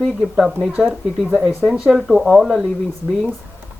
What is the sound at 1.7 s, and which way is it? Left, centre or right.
Speech, centre.